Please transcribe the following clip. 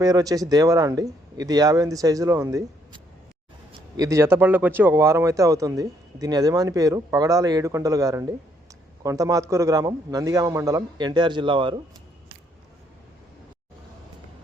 పేరు వచ్చేసి దేవరా అండి. ఇది 58 సైజులో ఉంది. ఇది జతపళ్ళకు వచ్చి ఒక వారం అయితే అవుతుంది. దీని యజమాని పేరు పగడాల ఏడుకొండలు గారండి. కొంతమాత్కూరు గ్రామం, నందిగామ మండలం, ఎన్టీఆర్ జిల్లా వారు.